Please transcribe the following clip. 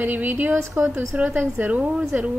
मेरी वीडियोस को दूसरों तक ज़रूर ज़रूर।